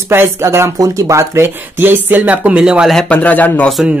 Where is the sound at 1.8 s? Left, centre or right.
Right; by 2.8 s centre.